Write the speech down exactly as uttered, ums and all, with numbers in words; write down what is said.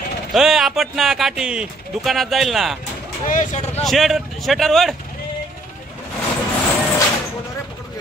ए आपट ना काठी, दुकानात जाईल ना. शेड शटर वड.